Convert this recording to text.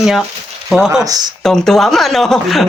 Niya. Oh, tong tuwa man, oh.